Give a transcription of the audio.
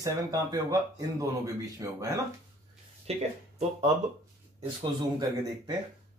7 कहां पे होगा? इन दोनों के बीच में होगा, है ना। ठीक है, तो अब इसको जूम करके देखते हैं।